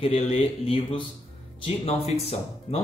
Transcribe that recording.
Querer ler livros de não ficção. Não.